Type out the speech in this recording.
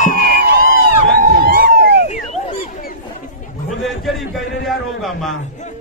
Thank you. Mũthĩnjĩri Ngai rĩrĩa arũgama.